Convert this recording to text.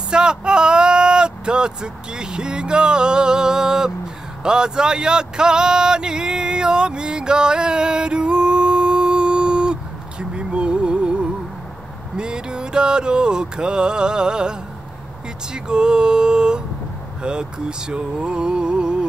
去った月日が鮮やかによみがえる。君も見るだろうか、いちご白書。